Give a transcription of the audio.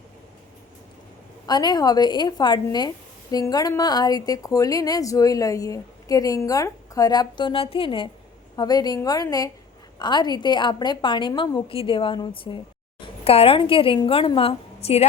અને હવે એ ફાડને રીંગણમાં આ રીતે ખોલીને જોઈ લઈએ કે રીંગણ ખરાબ તો નથી ને. હવે રીંગણને આ રીતે આપણે પાણીમાં મૂકી દેવાનું છે, કારણ કે રીંગણમાં ચીરા.